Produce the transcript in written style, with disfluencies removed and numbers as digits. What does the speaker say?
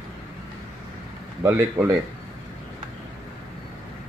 Balik ulit.